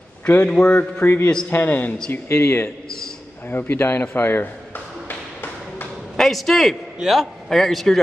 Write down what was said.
Good work, previous tenants, you idiots. I hope you die in a fire. Hey, Steve! Yeah? I got your screwdriver.